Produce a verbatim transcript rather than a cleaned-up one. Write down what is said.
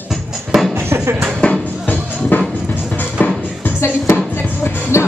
Said you sex work? No.